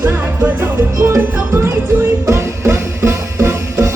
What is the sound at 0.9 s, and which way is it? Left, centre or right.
Music, right.